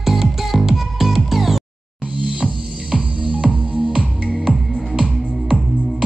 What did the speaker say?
(no speech)